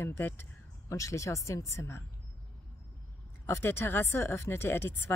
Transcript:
Dem Bett und schlich aus dem Zimmer. Auf der Terrasse öffnete er die zwei.